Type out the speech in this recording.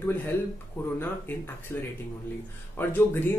It will help corona in accelerating only. और जो green